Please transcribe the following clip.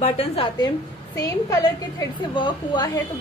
Buttons आते हैं। Same colour के थ्रेड से वर्क हुआ है तो।